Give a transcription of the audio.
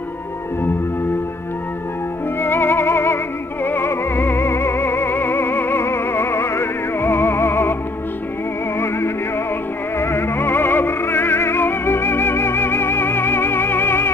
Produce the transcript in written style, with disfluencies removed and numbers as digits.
Quando Amalia sul mio seno brillò.